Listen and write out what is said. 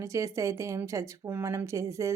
చేస్తే అయితే ఏం చచ్చిపోము, మనం చేసే.